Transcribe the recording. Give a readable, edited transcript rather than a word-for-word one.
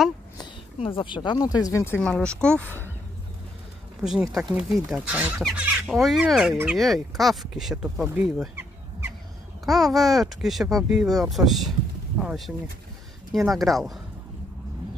No zawsze rano to jest więcej maluszków. Później ich tak nie widać, ale to... Ojej, ojej, kawki się tu pobiły. Kaweczki się pobiły o coś. Ale się nie nagrało.